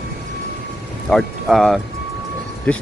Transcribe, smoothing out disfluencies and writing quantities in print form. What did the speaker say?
This